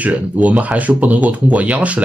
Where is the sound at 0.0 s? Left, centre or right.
Right.